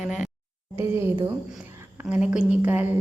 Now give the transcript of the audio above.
അങ്ങനെ ചെയ്തു. അങ്ങനെ കുഞ്ഞിക്കാലിൽ.